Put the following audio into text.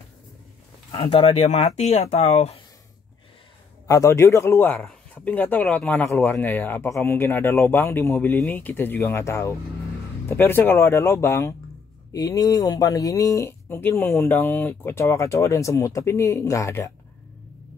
Antara dia mati atau dia udah keluar. Tapi nggak tahu lewat mana keluarnya ya. Apakah mungkin ada lubang di mobil ini, kita juga nggak tahu. Tapi harusnya kalau ada lubang, ini umpan gini mungkin mengundang kecoa-kecoa dan semut. Tapi ini nggak ada.